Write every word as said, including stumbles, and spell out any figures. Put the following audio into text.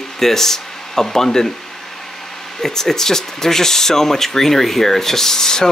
This abundant, it's, it's just, there's just so much greenery here. It's just so